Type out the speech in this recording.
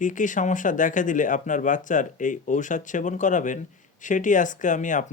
কী কী সমস্যা দেখা দিলে আপনার বাচ্চার এই ঔষধ সেবন করাবেন সেটি আজকে আমি।